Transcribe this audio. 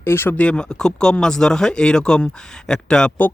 এইসব দিয়ে খুব কম মাছ ধরা হয়। এইরকম একটা পোক।